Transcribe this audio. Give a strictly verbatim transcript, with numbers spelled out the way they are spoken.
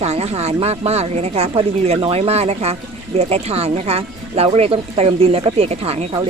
สารอาหารมากๆเลยนะคะเพราะดินเหลือน้อยมากนะคะ เหลือแต่ถ่านนะคะ เราก็เลยต้องเติมดินแล้วก็เปลี่ยนกระถางให้เขาเลย